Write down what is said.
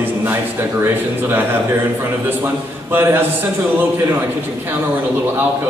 These nice decorations that I have here in front of this one, but as it's centrally located on a kitchen counter or in a little alcove.